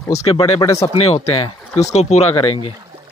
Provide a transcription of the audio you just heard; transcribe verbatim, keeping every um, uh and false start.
उसके बड़े बड़े सपने होते हैं कि उसको पूरा करेंगे।